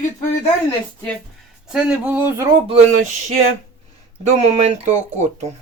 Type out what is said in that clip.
Відповідальності це не було зроблено ще до моменту окоту.